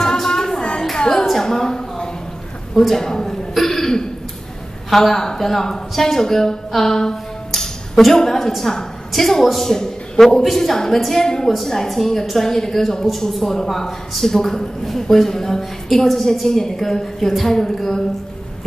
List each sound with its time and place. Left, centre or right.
0.0 s a sound: centre
2.8 s throat clearing: centre
4.8 s a woman's voice: centre
11.4 s a woman's voice: centre